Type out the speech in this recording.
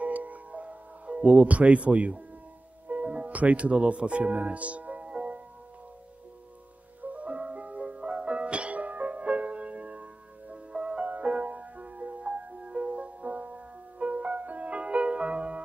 We will pray for you. Pray to the Lord for a few minutes.